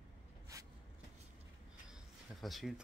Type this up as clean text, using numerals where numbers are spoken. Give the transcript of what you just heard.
Très facile.